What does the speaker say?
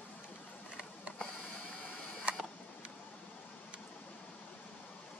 (no speech)